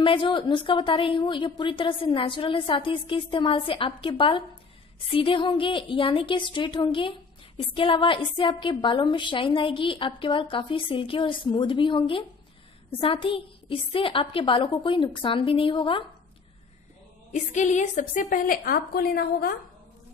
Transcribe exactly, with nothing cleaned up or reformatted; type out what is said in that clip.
मैं जो नुस्खा बता रही हूँ ये पूरी तरह से नेचुरल है, साथ ही इसके इस्तेमाल से आपके बाल सीधे होंगे यानी कि स्ट्रेट होंगे। इसके अलावा इससे आपके बालों में शाइन आएगी, आपके बाल काफी सिल्की और स्मूथ भी होंगे। साथ ही इससे आपके बालों को कोई नुकसान भी नहीं होगा। इसके लिए सबसे पहले आपको लेना होगा।